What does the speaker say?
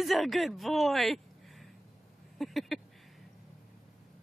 A good boy.